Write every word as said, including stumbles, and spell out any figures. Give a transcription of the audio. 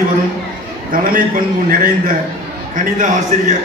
வரும் தலைமை பண்பு நிறைந்த கணித ஆசிரியர்.